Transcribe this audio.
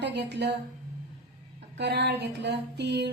घेतलं, कराळ घेतलं, तीळ.